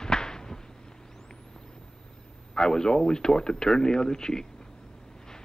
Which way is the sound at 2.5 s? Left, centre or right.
Left.